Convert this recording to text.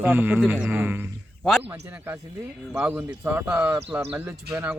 తోట పూర్తి మంచిగానే కాసింది, బాగుంది. తోట అట్లా నల్లి వచ్చిపోయినా.